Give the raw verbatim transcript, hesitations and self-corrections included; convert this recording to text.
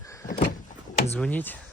Дзвоніть.